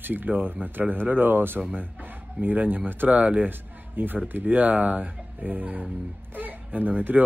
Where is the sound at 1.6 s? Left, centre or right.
Right.